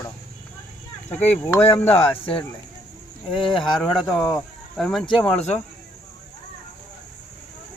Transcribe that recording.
તો કઈ ભુવો અમદાવાદ છે એટલે. એ હારું હેડો, તો તમે મને ચે મળશો?